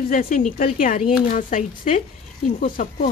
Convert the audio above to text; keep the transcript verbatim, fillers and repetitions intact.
ऐसे निकल के आ रही हैं यहाँ साइड से, इनको सबको।